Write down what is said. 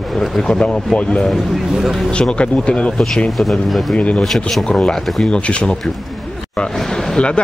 Ricordavano un po' sono cadute nell'Ottocento, nei primi del Novecento sono crollate, quindi non ci sono più. La